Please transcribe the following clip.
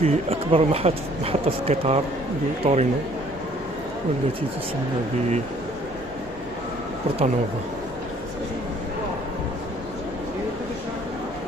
في أكبر محطة قطار بطورينو والتي تسمى ببورتانوفا.